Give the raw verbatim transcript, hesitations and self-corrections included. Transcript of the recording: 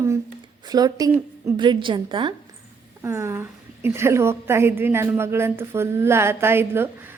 Floating bridge ಅಂತ. ಇದರಲ್ಲಿ ಹೋಗ್ತಾ ಇದ್ವಿ. ನನ್ನ ಮಗಳಂತೂ ಫುಲ್ ಅಳ್ತಾ ಇದ್ಲು.